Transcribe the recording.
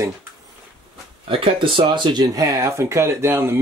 I cut the sausage in half and cut it down the